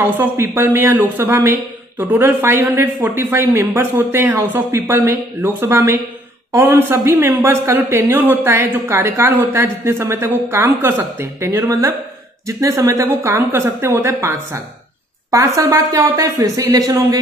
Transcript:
House of people में या लोकसभा में, तो टोटल 545 मेंबर्स होते हैं house of people में, लोकसभा में, और उन सभी मेंबर्स का जो टेन्योर होता है, जो कार्यकाल होता है, जितने समय तक वो काम कर सकते हैं, टेन्योर मतलब जितने समय तक वो काम कर सकते हैं, होता है 5 साल। 5 साल बाद क्या होता है, फिर से इलेक्शन होंगे।